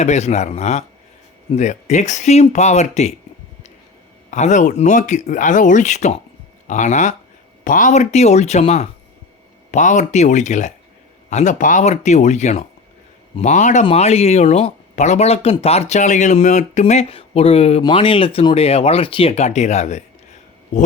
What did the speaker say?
பேசினார்னா, இந்த extreme poverty அதை நோக்கி அதை ஒழிச்சிட்டோம். ஆனால் பாவர்ட்டியை ஒழிச்சோமா? பாவர்ட்டியை ஒழிக்கலை. அந்த பாவர்ட்டியை ஒழிக்கணும். மாட மாளிகைகளும் பளபளக்கும் தார்ச்சாலைகளும் மட்டுமே ஒரு மாநிலத்தினுடைய வளர்ச்சியை காட்டிடாது.